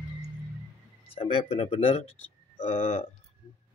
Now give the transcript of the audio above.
Sampai benar-benar.